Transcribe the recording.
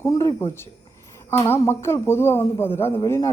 குன்றி போச்சு. ஆனால் மக்கள் பொதுவாக வந்து பார்த்துட்டா அந்த வெளிநாட்டு.